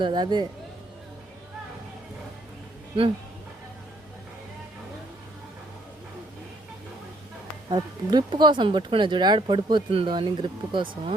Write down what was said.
అదే. గ్రిప్ కోసం పట్టుకునే చూడు, ఆడ పడిపోతుందో అని గ్రిప్ కోసం.